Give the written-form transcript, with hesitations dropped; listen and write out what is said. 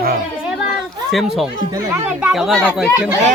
Same song কেবাটা কয়, same.